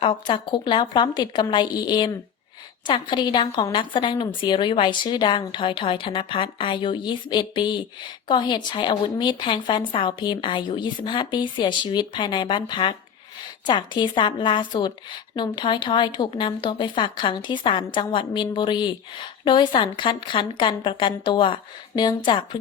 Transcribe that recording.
ออกจากคุกแล้วพร้อมติดกำไล EM จากคดีดังของนักแสดงหนุ่มซีรีส์วายชื่อดัง ทอยทอยธนภัทรอายุ 21 ปี ก่อเหตุใช้อาวุธมีดแทงแฟนสาวพิมพ์อายุ 25 ปีเสียชีวิตภายในบ้านพัก จากที่ทราบล่าสุด หนุ่มทอยทอยถูกนำตัวไปฝากขังที่ศาลจังหวัดมีนบุรี โดยศาลคัดค้านการประกันตัว เนื่องจากพฤ